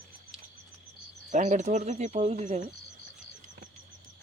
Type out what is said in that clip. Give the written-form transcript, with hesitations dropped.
तांगड थोडं ते पळू दे त्याला.